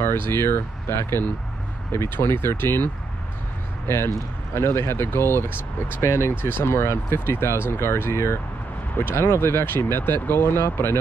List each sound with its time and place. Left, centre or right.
0.0 s speech: left